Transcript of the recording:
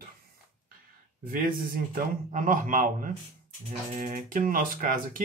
Vezes, então, a normal, né? Que no nosso caso aqui,